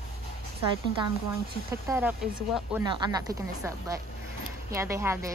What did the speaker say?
So I think I'm going to pick that up as well. Well, no, I'm not picking this up, but yeah, they have this.